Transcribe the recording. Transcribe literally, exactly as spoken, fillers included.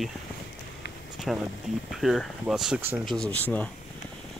It's kind of deep here, about six inches of snow.